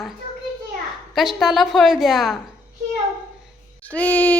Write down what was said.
कष्टाला फळ द्या. श्री.